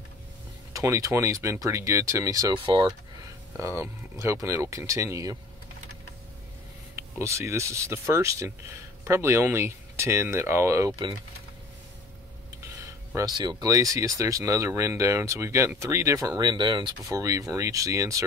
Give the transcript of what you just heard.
2020's been pretty good to me so far. Hoping it'll continue. We'll see. This is the first and probably only 10 that I'll open. Raisel Iglesias, there's another Rendon. So we've gotten 3 different Rendons before we even reach the insert.